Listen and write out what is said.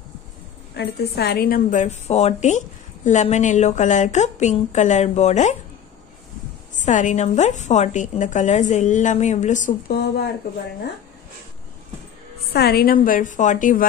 அடுத்து saree number 40, lemon yellow கலருக்கு pink colour border. Saree number 40. இந்த கலர்ஸ் எல்லாமே எவ்வளோ சூப்பர்வாக இருக்கு பாருங்க. Saree number 41.